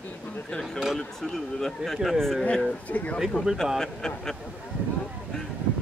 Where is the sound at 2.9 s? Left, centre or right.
Left.